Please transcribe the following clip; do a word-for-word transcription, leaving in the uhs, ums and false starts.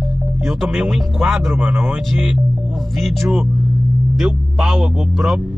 E eu tomei um enquadro, mano, onde o vídeo deu pau, a GoPro.